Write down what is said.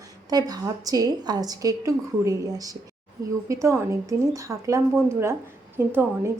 তাই ভাবছি আজকে একটু ঘুরেই আসি। ইউপি তো অনেক দিনই থাকলাম বন্ধুরা, কিন্তু অনেক।